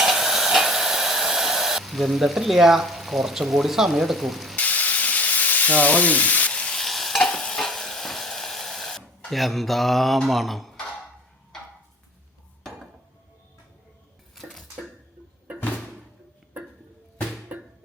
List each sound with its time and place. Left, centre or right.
0.0 s hair dryer: centre
4.5 s frying: left
6.8 s stir: centre
10.2 s speech: centre
17.5 s music: right